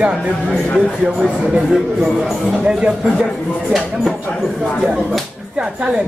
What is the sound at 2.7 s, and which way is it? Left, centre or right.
Speech, centre.